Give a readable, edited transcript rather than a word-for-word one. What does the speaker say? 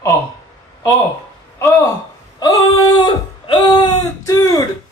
Oh, oh, oh, oh, oh, dude!